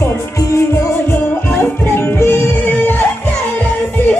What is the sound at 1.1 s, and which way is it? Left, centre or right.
Music, left.